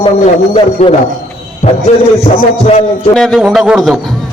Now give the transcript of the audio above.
అందరు కూడా 18 సంవత్సరాల నుంచి అనేది ఉండకూడదు.